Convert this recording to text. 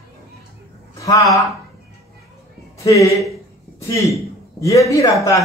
था, थे, थी, ये भी रहता।